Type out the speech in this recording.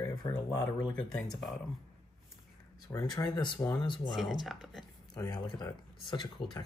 I've heard a lot of really good things about them. So we're gonna try this one as well. See the top of it. Oh yeah, look at that. Such a cool texture.